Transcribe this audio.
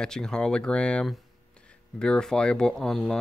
Matching hologram, verifiable online.